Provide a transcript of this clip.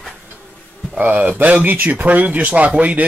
They'll get you approved just like we do.